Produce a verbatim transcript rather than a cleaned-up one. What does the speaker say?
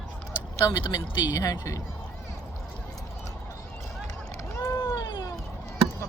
เติมวิตามินซีให้ชีวิต